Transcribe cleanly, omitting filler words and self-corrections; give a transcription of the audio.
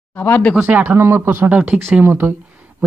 আবার দেখো সেই 18 নম্বর প্রশ্নটাও ঠিক সেই মতোই।